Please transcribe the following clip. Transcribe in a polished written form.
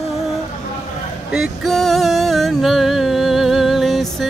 एक नल्ली से।